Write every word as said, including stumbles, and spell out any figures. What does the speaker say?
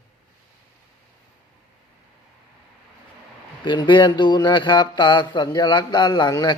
เพื่อนๆดูนะครับ ตาสัญลักษณ์ด้านหลังนะ